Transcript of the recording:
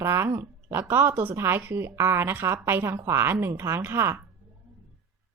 ครั้ง แล้วก็ตัวสุดท้ายคือ R นะคะ ไปทางขวา 1 ครั้งค่ะ